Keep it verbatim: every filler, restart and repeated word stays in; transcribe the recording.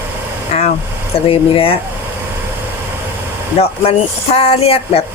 อ้าวจะลืมอีกแล้ว ดอกมันถ้าเรียกแบบ